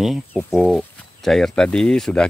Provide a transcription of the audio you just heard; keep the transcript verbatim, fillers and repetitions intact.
Pupuk cair tadi sudah.